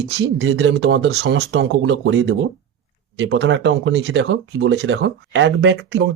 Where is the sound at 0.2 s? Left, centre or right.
Right.